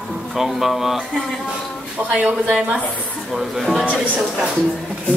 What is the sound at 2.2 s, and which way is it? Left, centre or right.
Speech, centre.